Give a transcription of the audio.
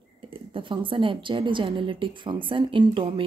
The function fz is analytic function in domain.